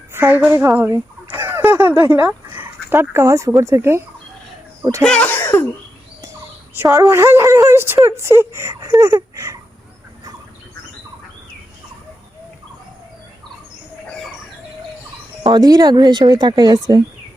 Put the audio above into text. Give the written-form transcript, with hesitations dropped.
Fry করে খাওয়া হবে, তাই না? টাটকা মাছ পুকুর থেকে উঠে। সর্বনাশ, আমি ছুটছি। অধীর আগ্রহে সবাই তাকাই আছে।